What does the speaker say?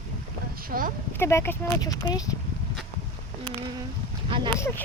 Що? В тебе якась мелочушка є? А на що?